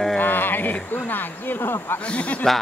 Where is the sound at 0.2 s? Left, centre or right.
Left.